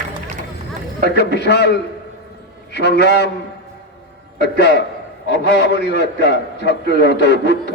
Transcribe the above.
একটা বিশাল সংগ্রাম, একটা অভাবনীয় একটা ছাত্র জনতার অভ্যুত্থান।